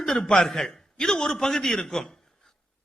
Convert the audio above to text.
இருப்பார்கள். இது ஒரு பகுதி இருக்கும்.